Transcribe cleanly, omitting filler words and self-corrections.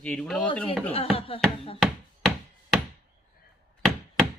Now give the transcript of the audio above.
എരിവുള്ള മാത്രമേ മുട്ടുമോ? ആ, ആ, ആ, ആ.